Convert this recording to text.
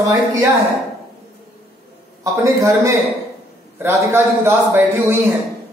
समाहित किया है। अपने घर में राधिका जी उदास बैठी हुई हैं।